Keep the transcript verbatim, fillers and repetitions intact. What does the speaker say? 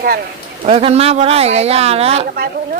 เออคันมาบ่ได้ก็ยาแล้ว ไปผู้นึง.